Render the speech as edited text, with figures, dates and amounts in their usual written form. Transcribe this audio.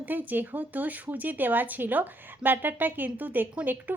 যেহেতু সুজি দেওয়া ছিল, ব্যাটারটা কিন্তু দেখুন একটু।